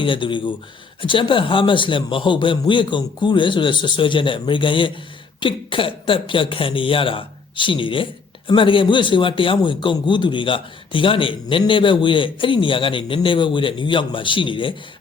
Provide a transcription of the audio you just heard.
နေတဲ့သူတွေကိုအကြမ်းဖက်ဟာမတ်စ်လည်းမဟုတ်ဘဲမူးယစ်ကုန်ကူးတယ်ဆိုတဲ့စွပ်စွဲချက်နဲ့အမေရိကန်ရဲ့ပစ်ခတ်သတ်ဖြတ်ခံနေရတာရှိနေတယ်။အမှန်တကယ်မူးယစ်ဆေးဝါးတရားမဝင်ကုန်ကူးသူတွေကဒီကနေနည်းနည်းပဲဝေးတဲ့အဲ့ဒီနေရာကနေနည်းနည်းပဲဝေးတဲ့နယူးယောက်မှာရှိနေတယ်။